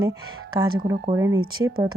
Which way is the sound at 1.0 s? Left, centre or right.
Centre.